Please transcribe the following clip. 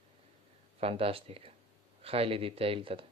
Fantastic, highly detailed.